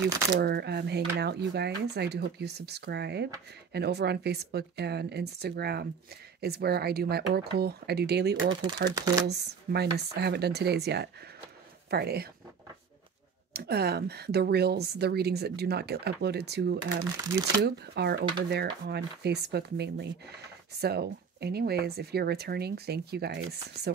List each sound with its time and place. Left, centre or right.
0.4 s a woman's voice: right
8.9 s speech: centre
9.3 s a woman's voice: right
13.5 s a woman's voice: right
17.0 s speech: centre
17.6 s a woman's voice: right